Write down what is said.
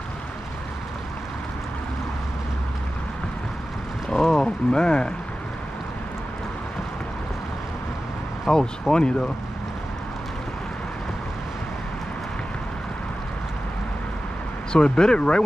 Oh man. That was funny though. So it bit it right.